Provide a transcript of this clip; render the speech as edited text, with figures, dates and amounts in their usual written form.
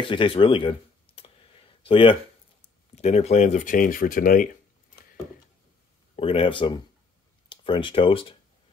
Actually tastes really good. So yeah, dinner plans have changed for tonight. We're going to have some French toast.